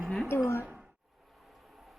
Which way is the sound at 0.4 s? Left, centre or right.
Left.